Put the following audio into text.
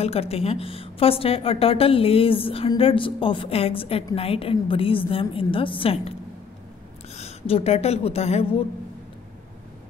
करते हैं। फर्स्ट है, a turtle lays hundreds of eggs at night and buries them in the sand. जो turtle होता है वो